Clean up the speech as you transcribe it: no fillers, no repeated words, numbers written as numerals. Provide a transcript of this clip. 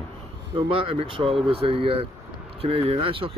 No, Marty McSorley was a Canadian ice hockey.